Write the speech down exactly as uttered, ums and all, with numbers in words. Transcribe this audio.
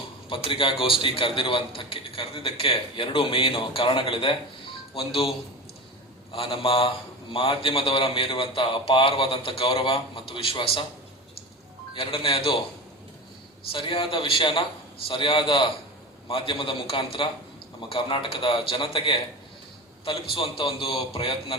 ಪತ್ರಿಕಾಗೋಷ್ಠಿ ಕರೆದಿರುವಂತಕ್ಕೆ ಕರೆದಿದ್ದಕ್ಕೆ ಎರಡು ಮೇನ್ ಕಾರಣಗಳಿದೆ. ಒಂದು, ಆ, ನಮ್ಮ ಮಾಧ್ಯಮದವರ ಮೇಲಿರುವಂಥ ಅಪಾರವಾದಂಥ ಗೌರವ ಮತ್ತು ವಿಶ್ವಾಸ. ಎರಡನೆಯದು, ಸರಿಯಾದ ವಿಷಯನ ಸರಿಯಾದ ಮಾಧ್ಯಮದ ಮುಖಾಂತರ ನಮ್ಮ ಕರ್ನಾಟಕದ ಜನತೆಗೆ ತಲುಪಿಸುವಂಥ ಒಂದು ಪ್ರಯತ್ನ.